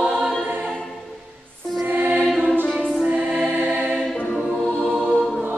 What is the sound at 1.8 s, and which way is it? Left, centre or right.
Music, right.